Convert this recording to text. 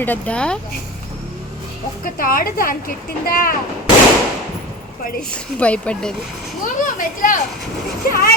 ఒక్క తాడు దానికి ఎట్టిందా పడేసి. భయపడ్డది. మధ్యలో.